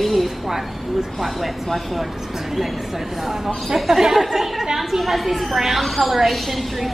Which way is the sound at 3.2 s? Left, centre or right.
Centre.